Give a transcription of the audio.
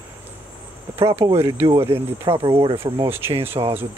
The proper way to do it in the proper order for most chainsaws would